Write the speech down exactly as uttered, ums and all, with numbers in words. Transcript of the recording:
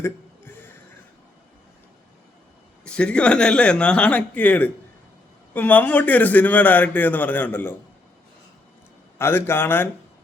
ശരിക്കും പറഞ്ഞല്ലേ നാണക്കേട്. ഇപ്പൊ മമ്മൂട്ടി ഒരു സിനിമ ഡയറക്റ്റ് ചെയ്യുമെന്ന് പറഞ്ഞുണ്ടല്ലോ, അത് കാണാൻ.